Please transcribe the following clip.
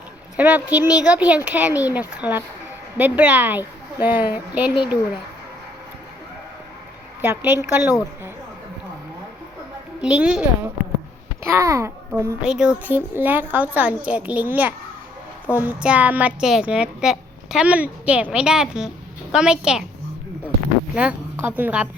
สำหรับคลิปนี้ก็เพียงแค่นี้นะครับ บ๊ายบาย มาเล่นให้ดูนะ อยากเล่นก็โหลดนะ ลิงก์เหรอ ถ้าผมไปดูคลิปและเขาสอนแจกลิงก์เนี่ย ผมจะมาแจกนะ แต่ถ้ามันแจกไม่ได้ผมก็ไม่แจกนะ ขอบคุณครับ